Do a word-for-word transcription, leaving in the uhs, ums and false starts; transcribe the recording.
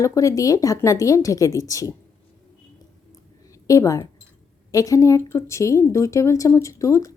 ভালো করে দিয়ে ঢাকনা দিয়ে ঢেকে দিচ্ছি। এবার এখানে অ্যাড করছি দুই টেবিল চামচ দুধ।